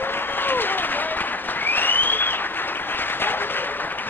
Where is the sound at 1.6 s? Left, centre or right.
Left.